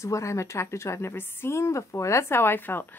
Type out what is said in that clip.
What I'm attracted to, I've never seen before. That's how I felt.